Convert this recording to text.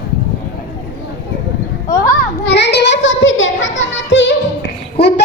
ઓહો, ઘણા દિવસોથી દેખાતો નથી. હું તો.